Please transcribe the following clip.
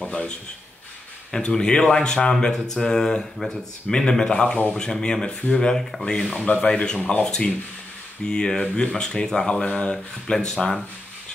Duitsers. En toen heel langzaam werd het minder met de hardlopers en meer met vuurwerk. Alleen omdat wij dus om 9:30 die buurtmaskleta hadden gepland staan.